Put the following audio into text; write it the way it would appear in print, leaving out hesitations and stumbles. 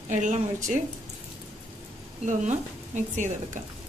വെള്ളം ഒഴിച്ച് ഇതൊന്ന് മിക്സ് ചെയ്തെടുക്കാം.